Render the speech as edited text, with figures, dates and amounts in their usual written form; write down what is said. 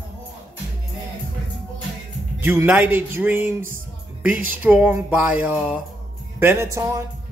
United Dreams Be Strong by Benetton.